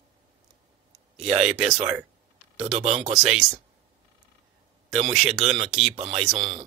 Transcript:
E aí, pessoal, tudo bom com vocês? Estamos chegando aqui para mais um.